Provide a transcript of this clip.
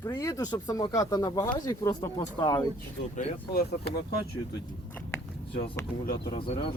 Приїду, щоб самоката на багажник просто поставити. Добре, я колеса понакачую тоді. Зараз акумулятора заряджу.